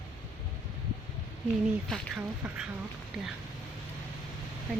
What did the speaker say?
นี่ฝักเขาฝักเขาเดี๋ยว ไป